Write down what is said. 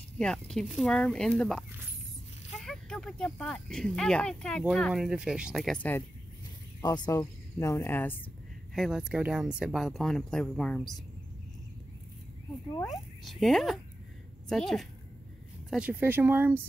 Yeah, keep the worm in the box. I have to put the box. Yeah, boy wanted to fish, like I said. Also known as, hey, let's go down and sit by the pond and play with worms. Yeah. Is that your fishing worms?